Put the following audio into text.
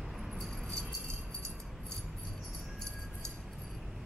(no speech)